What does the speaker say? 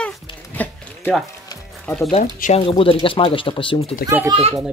Tai va. O tada šiandien galbūt dar reikės maigą šitą pasijungti, tokie kaip ir planai.